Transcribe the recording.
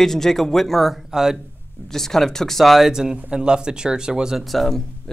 And Jacob Whitmer just kind of took sides and left the church. There wasn't.